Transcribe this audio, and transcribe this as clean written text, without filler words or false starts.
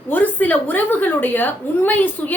ஒரு சில உறவுகளுடைய உண்மை சுய